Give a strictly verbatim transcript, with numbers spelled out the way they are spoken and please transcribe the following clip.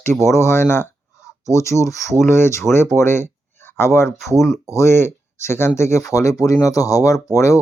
বড় হয় না, প্রচুর ফুল হয়ে ঝরে পড়ে, আবার ফুল হয়ে সেখান থেকে ফলে পরিণত হওয়ার পরেও।